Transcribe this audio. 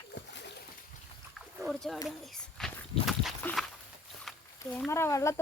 കുറച്ച് ചാടുക. ക്യാമറ വെള്ളത്തിൽ.